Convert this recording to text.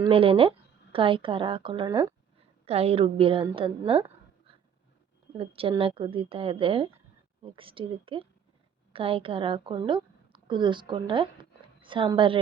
ಮೇಲೇ ಕಾಯಿ ಖಾರ ಹಾಕ್ಕೊಳ್ಳೋಣ. ಕಾಯಿ ರುಬ್ಬಿರೋ ಅಂಥದ್ದನ್ನ ಇವಾಗ ಚೆನ್ನಾಗಿ ಕುದೀತಾ ಇದೆ. ನೆಕ್ಸ್ಟ್ ಇದಕ್ಕೆ ಕಾಯಿ ಖಾರ ಹಾಕ್ಕೊಂಡು ಕುದಿಸ್ಕೊಂಡ್ರೆ ಸಾಂಬಾರು.